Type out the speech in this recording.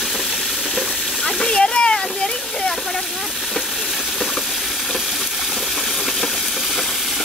ಅದು ಎರೆ, ಅದು ಎರೆ.